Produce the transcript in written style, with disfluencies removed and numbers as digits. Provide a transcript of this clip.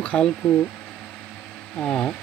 खालको।